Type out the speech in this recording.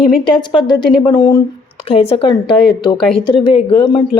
नेहमी त्याच पद्धतीने बनवून खायचा कंटाळा येतो, काहीतरी वेगळं म्हटलं.